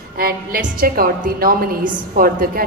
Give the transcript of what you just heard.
And let's check out the nominees for the category.